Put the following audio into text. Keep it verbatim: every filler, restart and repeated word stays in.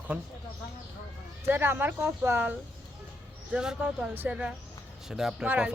এখন? যেটা আমার কপাল, যে আমার কপাল সেটা সেটা আপনার মারা। কপাল।